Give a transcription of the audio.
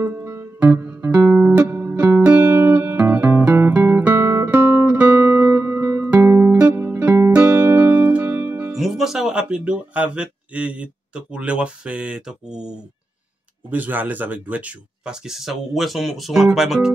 Mouvman sa yo ap ede w avèk, tankou lè w ap fè, tankou ou bezwen alèz avèk dwèt yo. Paske se sa, ou wè se yon akonpayman.